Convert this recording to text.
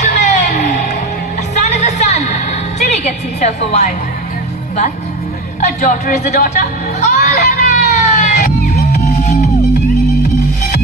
A son is a son till he gets himself a wife. But a daughter is a daughter all her life.